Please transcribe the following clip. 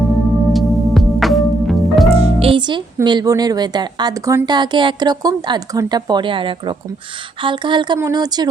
এই যে মেলবোর্নের ওয়েদার, আধ ঘন্টা আগে একরকম, আধ ঘন্টা পরে আর এক রকম। হালকা হালকা মনে হচ্ছে।